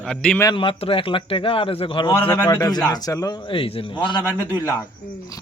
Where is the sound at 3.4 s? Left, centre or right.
Left.